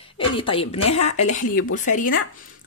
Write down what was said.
اللي طيبناها، الحليب والفرينه.